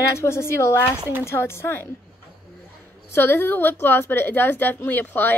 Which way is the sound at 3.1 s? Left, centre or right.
Left.